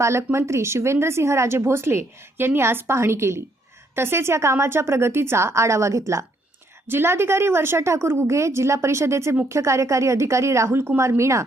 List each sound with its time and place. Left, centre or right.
0.0 s a woman's voice: right